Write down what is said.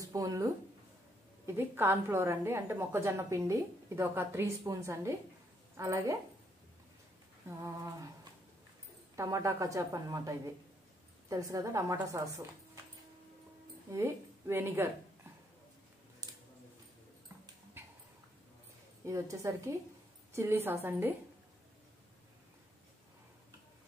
స్పూన్లు. ఇది కార్న్ఫ్లోర్ అండి, అంటే మొక్కజొన్న పిండి, ఇది ఒక 3 స్పూన్స్ అండి. అలాగే టమాటా కచప్ అనమాట, ఇది తెలుసు కదా టమాటా సాసు. ఇది వెనిగర్. ఇది వచ్చేసరికి చిల్లీ సాస్ అండి.